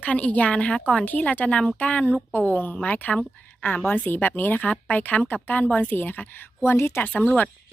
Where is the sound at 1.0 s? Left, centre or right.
Left.